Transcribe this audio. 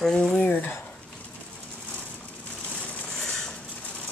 Pretty weird.